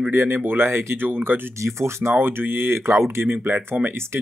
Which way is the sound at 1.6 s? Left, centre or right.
Right.